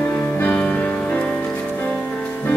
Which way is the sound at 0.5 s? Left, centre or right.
Left.